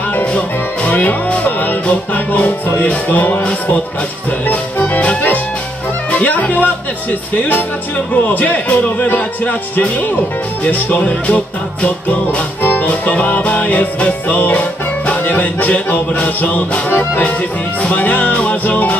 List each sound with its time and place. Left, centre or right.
0.1 s music: left
4.5 s music: left